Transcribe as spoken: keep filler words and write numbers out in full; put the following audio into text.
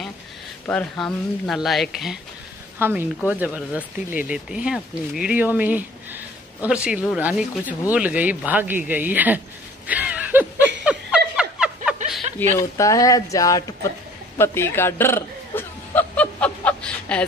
पर हम नालायक हैं, हम इनको ज़बरदस्ती ले लेते हैं अपनी वीडियो में। और शीलू रानी कुछ भूल गई, भागी गई है। ये होता है जाट पति का डर।